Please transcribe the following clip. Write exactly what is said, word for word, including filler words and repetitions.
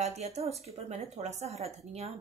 दिया था। उसके ऊपर मैंने थोड़ा सा हरा धनिया।